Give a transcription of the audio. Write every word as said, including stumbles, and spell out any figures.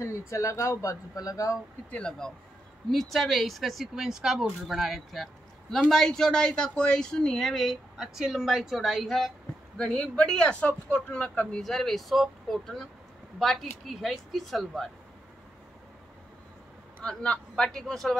नीचे लगाओ, बाजू पर लगाओ, कितने लगाओ। नीचे भी इसका सीक्वेंस का बॉर्डर बना रखा। लंबाई चौड़ाई का कोई इशू नहीं है वे, अच्छी लंबाई चौड़ाई है, घनी बढ़िया सॉफ्ट कॉटन में कमीज है वे, soft cotton batik की है इसकी सलवार ना, बाटिक में सलवार।